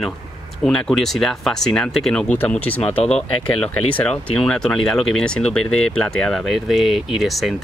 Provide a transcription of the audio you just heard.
Una curiosidad fascinante que nos gusta muchísimo a todos es que en los quelíceros tienen una tonalidad lo que viene siendo verde plateada, verde iridescente.